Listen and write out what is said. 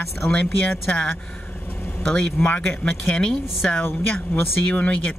Olympia to, I believe, Margaret McKinney. So yeah, we'll see you when we get